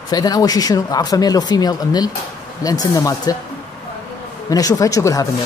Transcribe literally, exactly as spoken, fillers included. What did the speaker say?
فإذا أول شيء شنو أعرفه male لو female؟ من الانتنه مالته، من أشوف هيك أقول هذا male.